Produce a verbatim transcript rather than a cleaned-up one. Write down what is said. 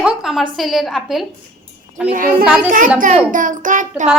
হোক, আমার ছেলের আপেল, আমি একটু কাজে ছিলাম তো। একটু।